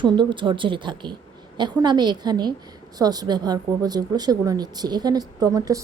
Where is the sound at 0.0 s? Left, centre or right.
Centre.